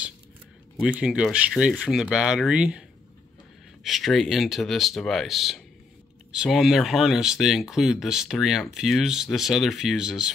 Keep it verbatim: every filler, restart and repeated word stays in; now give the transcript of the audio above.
We can go straight from the battery straight into this device. So on their harness, they include this three amp fuse. This other fuse is